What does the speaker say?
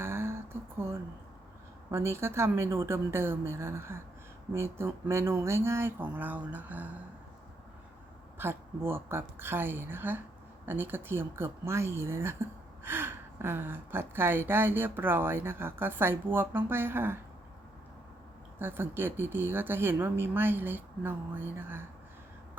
ทุกคน วันนี้ก็ทำเมนูเดิมๆอีกแล้วนะคะ เมนูง่ายๆของเรานะคะ ผัดบวบกับไข่นะคะ อันนี้กระเทียมเกือบไหม้เลยนะ ผัดไข่ได้เรียบร้อยนะคะ ก็ใส่บวบลงไปค่ะ ถ้าสังเกตดีๆก็จะเห็นว่ามีไหม้เล็กน้อยนะคะ